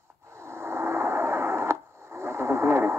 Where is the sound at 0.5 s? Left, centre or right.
Right.